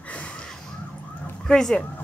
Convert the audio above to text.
Хызя.